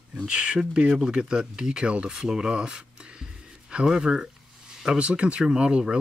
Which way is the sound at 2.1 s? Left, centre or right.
Centre.